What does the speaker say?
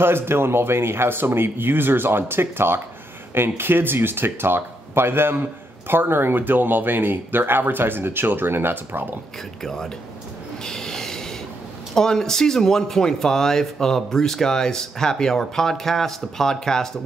Because Dylan Mulvaney has so many users on TikTok and kids use TikTok, by them partnering with Dylan Mulvaney, they're advertising to children, and that's a problem. Good God. On season 1.5 of Brewski's Happy Hour podcast, the podcast that